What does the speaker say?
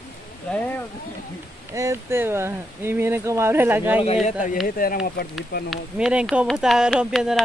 Este va. Y miren cómo abre la galleta. Viejita, ya no vamos a participar nosotros. Miren cómo está rompiendo la